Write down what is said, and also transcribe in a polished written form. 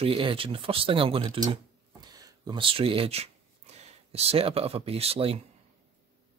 Straight edge, and the first thing I'm going to do with my straight edge is set a bit of a baseline.